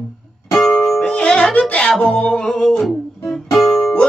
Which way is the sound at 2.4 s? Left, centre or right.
Centre.